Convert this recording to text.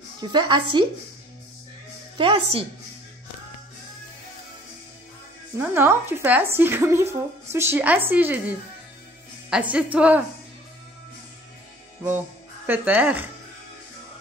Tu fais assis? Fais assis. Non, non, tu fais assis comme il faut. Sushi, assis, j'ai dit. Assieds-toi. Bon, fais taire.